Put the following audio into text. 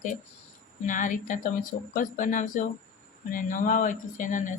અને આ રીતના તમે ચોક્કસ બનાવજો અને નવા હોય તો ચેનલને.